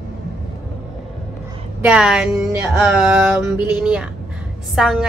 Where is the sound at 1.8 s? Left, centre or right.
Centre.